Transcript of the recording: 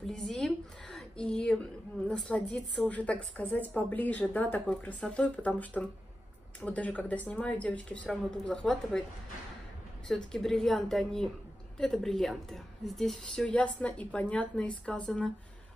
Вблизи и насладиться уже, так сказать, поближе, да, такой красотой, потому что вот даже когда снимаю, девочки, все равно дух захватывает. Все-таки бриллианты, они, это бриллианты. Здесь все ясно и понятно и сказано.